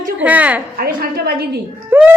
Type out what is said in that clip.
হ্যাঁ। আগে শাঁখটা বাজিয়ে দিই।